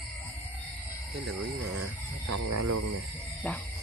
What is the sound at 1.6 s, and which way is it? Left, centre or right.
Speech, right.